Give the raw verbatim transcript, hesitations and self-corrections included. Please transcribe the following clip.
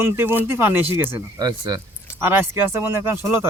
বুনতি বুনতি পানি এসে গেছিল। আচ্ছা। আর আজকে আছে মনে করেন ষোলো।